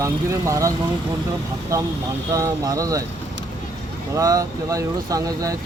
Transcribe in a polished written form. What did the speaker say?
रामगिरी महाराज म्हणून कोणतं भामटा महाराज आहे, मला त्याला एवढं सांगायचं आहे.